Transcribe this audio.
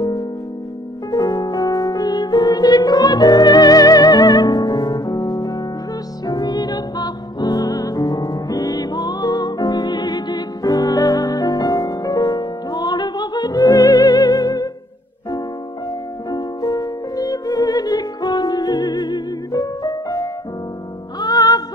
Ni vu ni connu, je suis le parfum vivant et défunt. Dans le vent venu, ni vu ni connu.